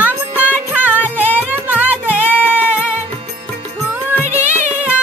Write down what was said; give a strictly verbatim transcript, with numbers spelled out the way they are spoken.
আম কাঁঠালের বাদে।